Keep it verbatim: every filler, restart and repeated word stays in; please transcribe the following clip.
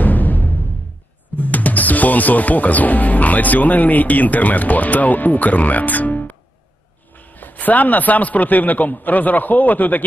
Спонсор показу — національний інтернет-портал «Укрнет». Сам на сам з противником. Розраховувати у такій